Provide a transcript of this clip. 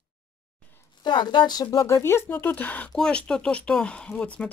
Так, дальше Благовест. Ну, тут кое-что, то, что, вот, смотрите.